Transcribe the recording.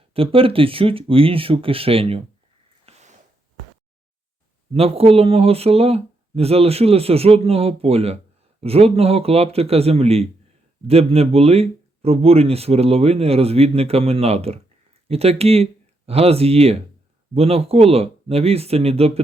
Тепер течуть у іншу кишеню. Навколо мого села не залишилося жодного поля, жодного клаптика землі, де б не були пробурені свердловини розвідниками надр. І таки газ є, бо навколо на відстані до